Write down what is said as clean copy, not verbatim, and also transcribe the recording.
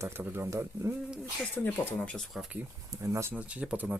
Tak to wygląda. Często nie pocą nam się słuchawki. Znaczy nie pocą nam.